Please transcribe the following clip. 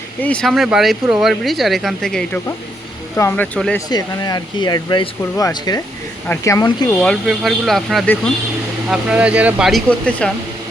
এই সামনে বারুইপুর ওভারব্রিজ, আর এখান থেকে এইটুকু। তো আমরা চলে এসেছি এখানে আর কি অ্যাডভাইস করব আজকে। আর কেমন কি ওয়ালপেপারগুলো আপনারা দেখুন। আপনারা যারা বাড়ি করতে চান।